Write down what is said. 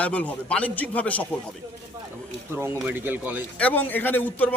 হবে, বাণিজ্যিকভাবে সফল হবে। উত্তরবঙ্গ মেডিকেল কলেজ এবং এখানে উত্তরবঙ্গ।